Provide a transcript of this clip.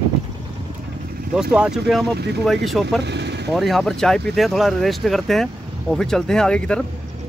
दोस्तों आ चुके हैं हम अब दीपू भाई की शॉप पर और यहाँ पर चाय पीते हैं, थोड़ा रेस्ट करते हैं और फिर चलते हैं आगे की तरफ।